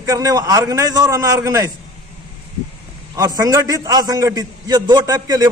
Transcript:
करने ऑर्गेनाइज और अनऑर्गेनाइज और संगठित असंगठित, ये दो टाइप के।